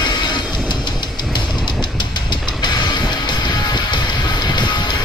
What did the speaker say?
(no speech)